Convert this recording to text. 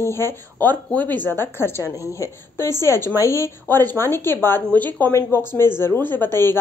है और कोई भी ज़्यादा खर्चा नहीं है। तो इसे आजमाइए और आजमाने के बाद मुझे कमेंट बॉक्स में ज़रूर से बताइएगा।